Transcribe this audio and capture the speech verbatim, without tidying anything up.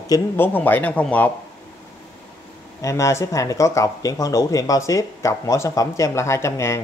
Chín bốn không bảy năm không một. Em ship hàng thì có cọc, chuyển khoản đủ thì em bao ship. Cọc mỗi sản phẩm cho em là hai trăm ngàn.